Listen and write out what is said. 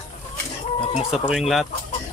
Kumusta po kayong lahat?